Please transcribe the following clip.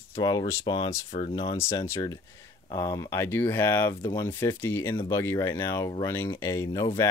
throttle response for non-censored. I do have the 150 in the buggy right now running a